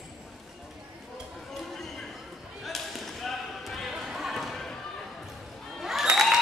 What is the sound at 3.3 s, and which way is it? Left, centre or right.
Basketball bounce, centre.